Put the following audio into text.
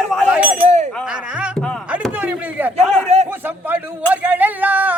வாயாடி. ஆனா அடுத்தவர் எப்படி இருக்கார்? பூசப்படுவோர்கள் எல்லாம்.